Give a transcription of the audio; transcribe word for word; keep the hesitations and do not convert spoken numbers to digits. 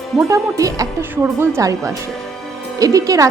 মোটামুটি একটা শোরগোল চারিপাশে। এদিকে।